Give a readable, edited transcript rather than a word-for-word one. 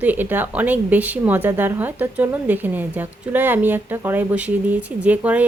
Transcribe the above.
এটা অনেক বেশি মজাদার হয়। তো চলুন দেখে নেওয়া যাক। চুলায় আমি একটা কড়াই বসিয়ে দিয়েছি। যে কড়াই